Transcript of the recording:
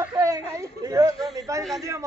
Jueguen ahí. Y yo con mi padre.